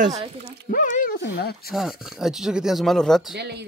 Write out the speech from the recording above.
No, ellos no hacen nada. O sea, hay chuchos que tienen sus malos ratos.